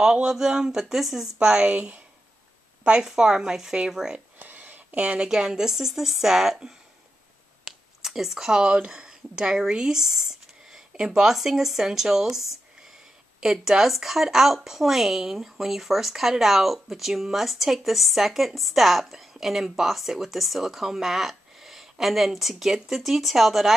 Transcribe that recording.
All of them, but this is by far my favorite. And again, this is the set. It's called Darice Embossing Essentials. It does cut out plain when you first cut it out, but you must take the second step and emboss it with the silicone mat. And then to get the detail that I